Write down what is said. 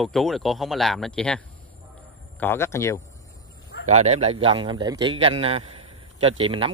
Cô chú này cô không có làm nữa chị ha. Cỏ rất là nhiều. Rồi để em lại gần, để em chỉ ganh cho chị mình nắm.